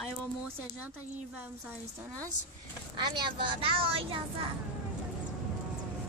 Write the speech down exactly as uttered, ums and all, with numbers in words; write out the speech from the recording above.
Aí o almoço e a janta a gente vai almoçar no restaurante. A minha avó dá oi, vovó.